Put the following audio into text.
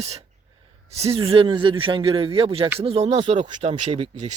Siz üzerinize düşen görevi yapacaksınız. Ondan sonra kuştan bir şey bekleyeceksiniz.